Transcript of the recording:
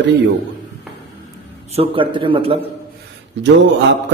योग। शुभ कर्तरी मतलब जो आपका।